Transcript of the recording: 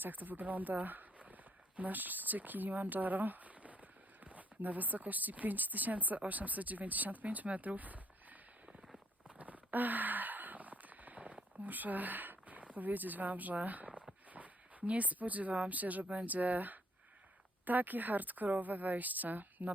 Tak to wygląda na szczycie Kilimandżaro na wysokości 5895 metrów. Ach, muszę powiedzieć Wam, że nie spodziewałam się, że będzie takie hardkorowe wejście.